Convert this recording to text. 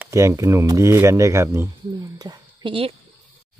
แกงกระหนุ่มดีกันได้ครับนี่ แม่นจ้ะ พี่อีก